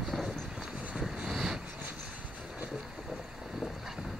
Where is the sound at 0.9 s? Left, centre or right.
Centre.